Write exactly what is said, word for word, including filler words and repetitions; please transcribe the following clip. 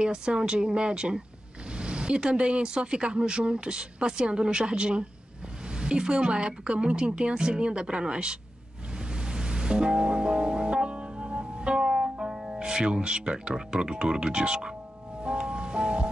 Criação de Imagine. E também em só ficarmos juntos, passeando no jardim. E foi uma época muito intensa e linda para nós. Phil Spector, produtor do disco.